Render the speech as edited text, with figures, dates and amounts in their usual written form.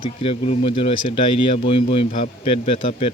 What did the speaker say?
প্রতিক্রিয়াগুলোর মধ্যে রয়েছে ডায়রিয়া, বমি বমি ভাব, পেট ব্যথা, পেট।